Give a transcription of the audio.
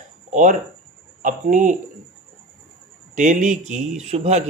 और अपनी डेली की सुबह की।